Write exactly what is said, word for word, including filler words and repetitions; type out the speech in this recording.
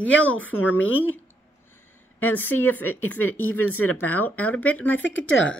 Yellow for me and see if it, if it evens it about out a bit, and I think it does.